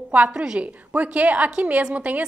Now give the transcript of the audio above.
4G, porque aqui mesmo tem